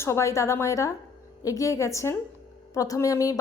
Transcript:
সবাই দাদা মায়েরা এগিয়ে গেছেন। প্রথমে আমি।